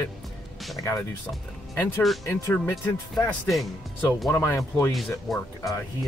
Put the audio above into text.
Then I gotta do something. Enter intermittent fasting. So one of my employees at work, he